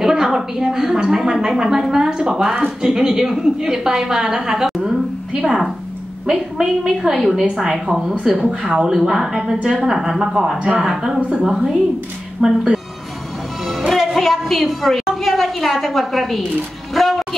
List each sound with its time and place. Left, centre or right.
0.0 s a woman's voice: centre
5.3 s a woman's voice: centre
11.1 s a woman's voice: right
12.4 s a woman's voice: centre
13.9 s a woman's voice: centre